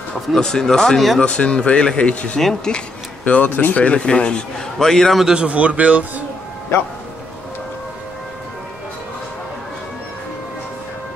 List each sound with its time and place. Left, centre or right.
0.3 s speech: centre
1.2 s a man's voice: left
2.4 s speech: centre
3.3 s a man's voice: left; by 5.1 s centre
5.3 s a man's voice: right
6.7 s a man's voice: left